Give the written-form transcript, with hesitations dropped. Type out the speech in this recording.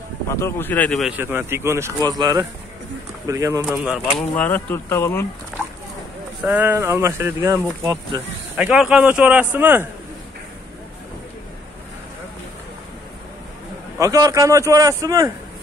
Motor qilish kerak deb aytishyapti. Mana Tiggo ishqibozlari bilgan odamlar. Balonlari 4 ta balon. Sal almashtiradigan bo'lib qolibdi. Aka, orqani ochib yuborasizmi? Aka, orqani ochib yuborasizmi?